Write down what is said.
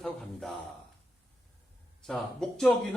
타고 갑니다. 자, 목적이나.